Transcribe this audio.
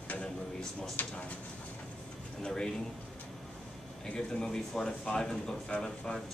than in movies most of the time. And the rating, I give the movie 4 out of 5 and the book 5 out of 5.